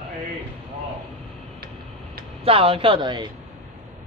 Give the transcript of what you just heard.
炸完课的。